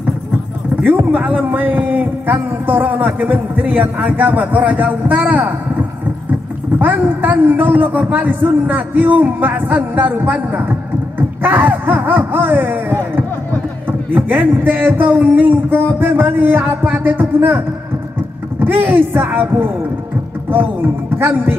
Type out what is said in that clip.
Tiumba lan mai kantoro'na Kementerian Agama Toraja Utara. Pantan dolloko palisunna, tiumba sanda rupanna. Digente' to unningko pemali apa te tukna. Disa'bu to ungkambi'